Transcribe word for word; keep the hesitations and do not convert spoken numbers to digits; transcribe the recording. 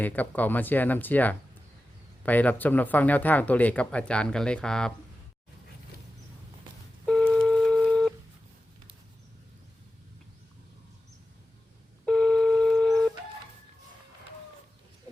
กับเก่ามาเชียร์น้ำเชียร์ ไปรับชมรับฟังแนวทางตัวเลขกับอาจารย์กันเลยครับ